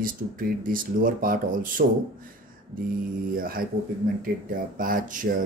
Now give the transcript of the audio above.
To treat this lower part also, the hypopigmented patch